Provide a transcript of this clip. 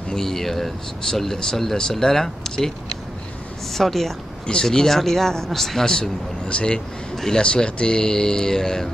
Muy soldada, ¿sí? Sólida. Y sólida. Consolidada, no sé. No sé, no sé. Y la suerte.